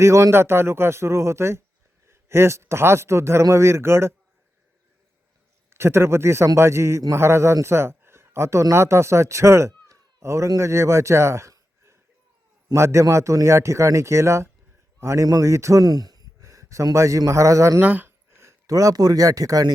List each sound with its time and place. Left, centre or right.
0.0 s a man's voice: right
5.7 s a man's voice: right
12.7 s a man's voice: right
15.8 s a sound: right
16.4 s speech: right
17.7 s speech: right
18.3 s a sound: right
18.7 s speech: right